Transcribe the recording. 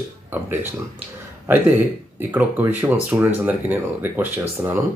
Updation. అయితే ఇక్కడ ఒక్క విషయం స్టూడెంట్స్ అందరికీ నేను రిక్వెస్ట్ చేస్తున్నాను.